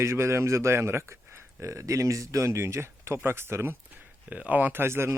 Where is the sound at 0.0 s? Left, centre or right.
Right.